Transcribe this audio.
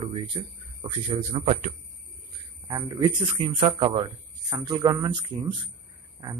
ഉപയോഗിച്ച് ഒഫീഷ്യൽസിന് പറ്റും. And which schemes are covered? Central government schemes and